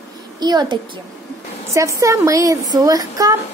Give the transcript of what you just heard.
І отакі. Це все ми злегка.